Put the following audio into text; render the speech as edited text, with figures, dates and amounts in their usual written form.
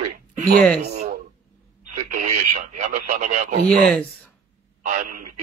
Yes. From the whole situation. You understand where I come from? Yes. And